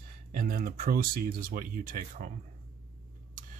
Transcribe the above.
And then the proceeds is what you take home.